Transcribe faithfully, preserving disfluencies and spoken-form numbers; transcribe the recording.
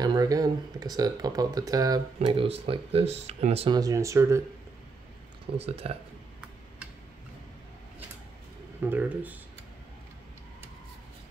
Camera again, like I said, pop out the tab, and it goes like this. And as soon as you insert it, close the tab. And there it is.